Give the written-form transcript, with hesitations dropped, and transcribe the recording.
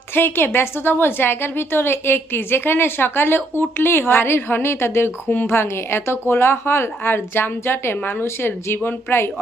থেকে ব্যস্ততম জায়গার ভিতরে একটি, যেখানে সকালে উঠলেই গাড়ির হর্নেই তাদের ঘুম ভাঙে। এত কোলাহল আর যানজটে মানুষের জীবন প্রায়।